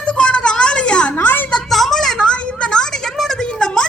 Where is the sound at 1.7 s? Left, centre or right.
Centre.